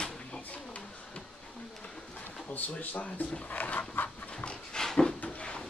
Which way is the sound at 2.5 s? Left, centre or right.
Left.